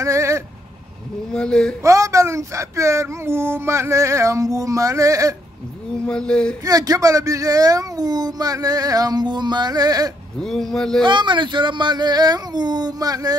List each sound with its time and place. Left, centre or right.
0.0 s vehicle: right
1.3 s speech: centre
1.8 s speech: right
6.0 s speech: centre
6.6 s speech: right
10.4 s speech: centre
11.1 s speech: right